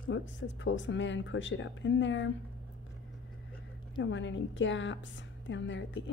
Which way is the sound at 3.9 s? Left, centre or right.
Left.